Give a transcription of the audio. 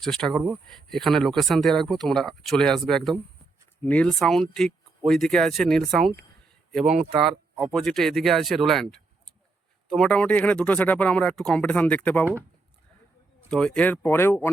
চেষ্টা করব। এখানে লোকেশান দিয়ে রাখবো, তোমরা চলে আসবে একদম। নীল সাউন্ড ঠিক ওই দিকে আছে নীল সাউন্ড, এবং তার অপোজিটে এদিকে আছে রোল্যান্ড। তো মোটামুটি এখানে দুটো সেট আপের আমরা একটু কম্পিটিশান দেখতে পাবো। তো এর পরেও।